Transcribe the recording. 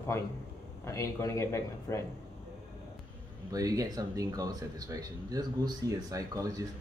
Point. I ain't gonna get back my friend. But you get something called satisfaction. Just go see a psychologist.